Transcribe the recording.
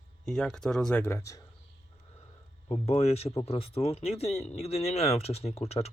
I jak to rozegrać? Bo boję się po prostu. Nigdy, nigdy nie miałem wcześniej kurczaczków.